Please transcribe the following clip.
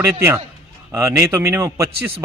ત્યાં નહીં તો મિનિમમ 25.